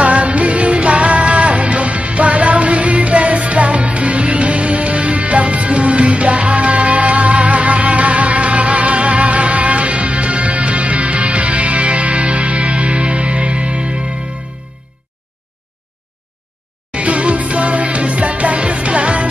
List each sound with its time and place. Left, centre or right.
0.0 s music: right
16.9 s music: right